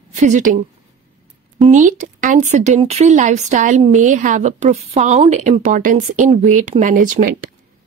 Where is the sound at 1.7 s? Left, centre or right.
Right.